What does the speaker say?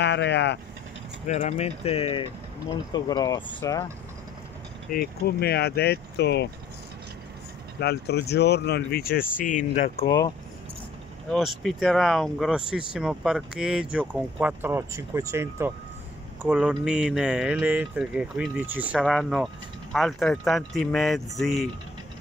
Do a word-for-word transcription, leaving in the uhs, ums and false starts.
Un'area veramente molto grossa e, come ha detto l'altro giorno il vice sindaco, ospiterà un grossissimo parcheggio con quattrocento cinquecento colonnine elettriche, quindi ci saranno altrettanti mezzi.